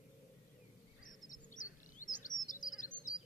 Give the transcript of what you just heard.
(no speech)